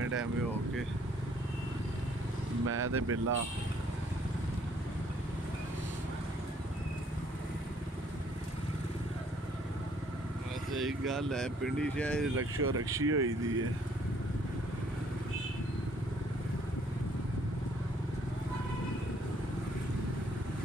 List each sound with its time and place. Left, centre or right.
0.0 s vehicle: right
2.6 s speech: right
10.7 s speech: centre
12.4 s speech: right